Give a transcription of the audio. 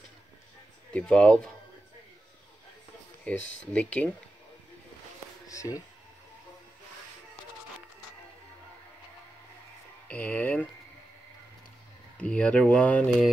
The valve is leaking, see? And the other one